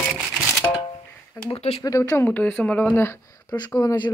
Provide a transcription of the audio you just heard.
Jakby ktoś pytał, czemu to jest omalowane proszkowo na zielono.